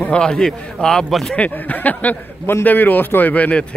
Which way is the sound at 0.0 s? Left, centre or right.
Centre.